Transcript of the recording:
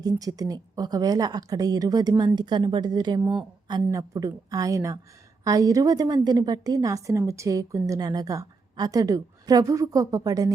తిని, ఒకవేళ అక్కడ 20 మంది కనబడుదురేమో అన్నప్పుడు ఆయన ఆ 20 మందిని బట్టి నాశనము చేయకుందుననగా అతడు ప్రభువు కోపపడని.